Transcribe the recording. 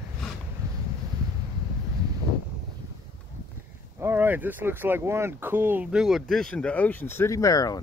All right, this looks like one cool new addition to Ocean City, Maryland.